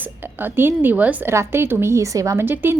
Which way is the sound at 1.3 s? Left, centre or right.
Right.